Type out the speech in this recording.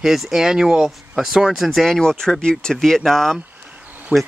His annual, Sorensen's annual tribute to Vietnam with